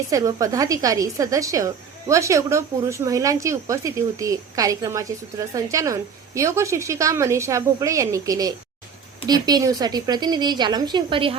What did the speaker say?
सर्व पदाधिकारी, सदस्य व शेकडो पुरुष महिलांची उपस्थिती होती. कार्यक्रमाचे सूत्रसंचालन योग शिक्षिका मनीषा भोपळे यांनी केले. डीपीए न्यूजसाठी प्रतिनिधी जालमसिंग परिहार.